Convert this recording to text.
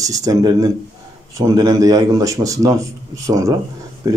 Sistemlerinin son dönemde yaygınlaşmasından sonra böyle.